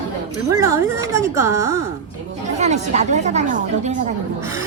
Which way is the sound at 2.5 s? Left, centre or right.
Centre.